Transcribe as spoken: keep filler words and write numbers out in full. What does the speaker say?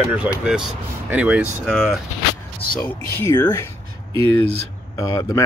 Fenders like this. Anyways, uh, so here is uh, the